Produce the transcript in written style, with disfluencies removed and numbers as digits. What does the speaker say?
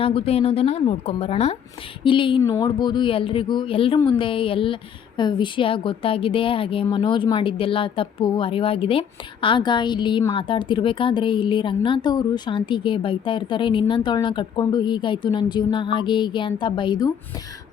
ಏನಾಗುತ್ತೆ ಅನ್ನೋದನ್ನು ನೋಡ್ಕೊಂಬರೋಣ. ಇಲ್ಲಿ ನೋಡ್ಬೋದು, ಎಲ್ರಿಗೂ ಎಲ್ಲರ ಮುಂದೆ ಎಲ್ಲ ವಿಷಯ ಗೊತ್ತಾಗಿದೆ. ಹಾಗೆ ಮನೋಜ್ ಮಾಡಿದ್ದೆಲ್ಲ ತಪ್ಪು ಅರಿವಾಗಿದೆ. ಆಗ ಇಲ್ಲಿ ಮಾತಾಡ್ತಿರ್ಬೇಕಾದ್ರೆ ಇಲ್ಲಿ ರಂಗನಾಥ್ ಅವರು ಶಾಂತಿಗೆ ಬೈತಾ ಇರ್ತಾರೆ, ನಿನ್ನಂಥವಳನ್ನ ಕಟ್ಕೊಂಡು ಹೀಗಾಯಿತು ನನ್ನ ಜೀವನ, ಹಾಗೆ ಹೀಗೆ ಅಂತ ಬೈದು.